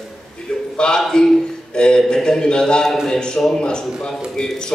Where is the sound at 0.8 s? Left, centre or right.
Left.